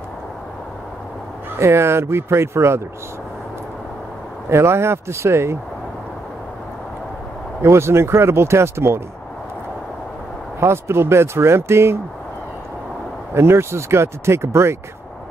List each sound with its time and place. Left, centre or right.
1.6 s speech: right
4.5 s speech: right
7.6 s speech: right
10.6 s speech: right
13.3 s speech: right